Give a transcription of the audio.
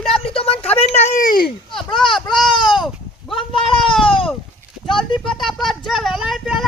નામની તો મને ખબર નહીં. આપણો આપણો ગોમવાળો, જલ્દી ફટાફટ જે વહેલા. પહેલા.